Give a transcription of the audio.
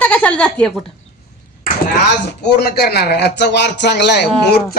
कशाला जातीये कुठं? आज पूर्ण करणार आहे. आजचा वार चांगला आहे, मुहूर्त.